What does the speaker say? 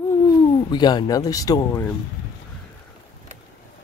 Ooh, we got another storm.